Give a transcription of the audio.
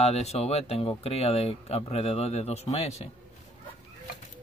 Desover, tengo cría de alrededor de 2 meses.